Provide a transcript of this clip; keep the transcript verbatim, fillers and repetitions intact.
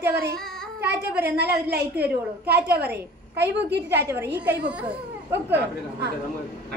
ടാറ്റ പറയും, ടാറ്റ പറയും, എന്നാലേ അവർ ലൈക്ക് തരുവുള്ളൂ. ടാറ്റ പറയും, കൈ പൊക്കിയിട്ട് ടാറ്റ പറയും. ഈ കൈ പൊക്ക് പൊക്ക്. ആ.